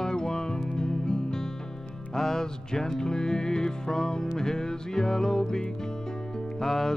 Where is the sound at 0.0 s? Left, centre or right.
Centre.